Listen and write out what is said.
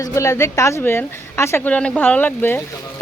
গুলো দেখতে আসবেন, আশা করি অনেক ভালো লাগবে।